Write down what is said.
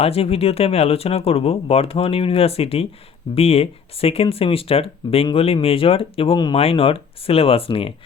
আজ এই ভিডিওতে আমি আলোচনা করব Bardhaman university BA second semester Bengali major এবং মাইনর সিলেবাস নিয়ে।